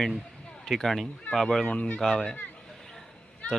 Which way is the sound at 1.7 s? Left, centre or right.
Left.